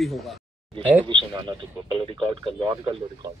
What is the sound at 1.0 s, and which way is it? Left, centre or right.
Speech, centre.